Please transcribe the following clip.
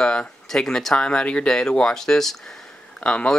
taking the time out of your day to watch this. Other